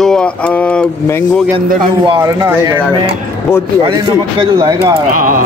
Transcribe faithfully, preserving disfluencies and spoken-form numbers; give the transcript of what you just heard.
तो मैंगो के अंदर जो वो आ रहा है ना, बहुत काले नमक का जो जायका आ रहा है।